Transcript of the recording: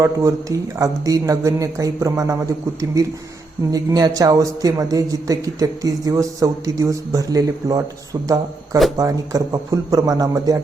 प्लॉटवरती अगदी नगण्य काही प्रमाणामध्ये कोथिंबीर निघण्याच्या अवस्थेमध्ये, जिथं की 33 दिवस 34 दिवस भरलेले प्लॉट सुद्धा करपा आणि करपा फुल प्रमाणामध्ये.